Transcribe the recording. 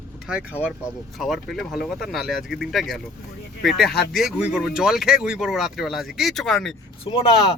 কোথায় খাবার পাবো? খাবার পেলে ভালো কথা, নালে আজকে দিনটা গেল। পেটে হাত দিয়েই ঘুমিয়ে পড়বো, জল খেয়ে ঘুমিয়ে পড়বো রাত্রিবেলা। আজকে কিচ্ছু করার নেই। সুমনা।